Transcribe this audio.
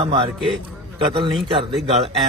مار کے قتل نہیں کردے، گل۔